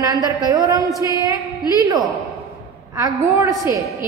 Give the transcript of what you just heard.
અંદર કયો રંગ છે? લીલો. આ ગોળ છે.